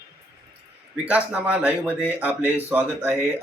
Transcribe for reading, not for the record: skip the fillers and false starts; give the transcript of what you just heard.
विकासनामा लाईव्हमध्ये आपले स्वागत आहे.